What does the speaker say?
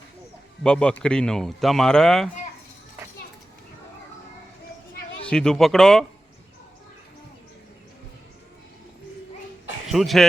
બકરીનું. તમારે સીધું પકડો. શું છે?